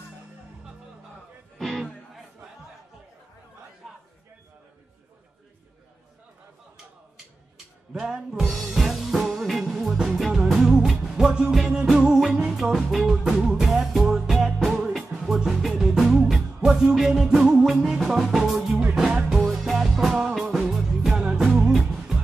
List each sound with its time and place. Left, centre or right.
1.6 s music: centre
7.5 s music: centre